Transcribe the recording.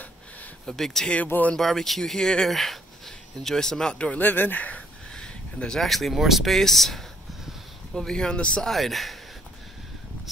A big table and barbecue here. Enjoy some outdoor living. And there's actually more space over here on the side.